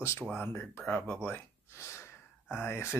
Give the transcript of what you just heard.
Close to 100 probably. If